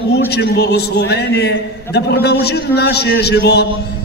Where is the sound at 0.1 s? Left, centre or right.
Left.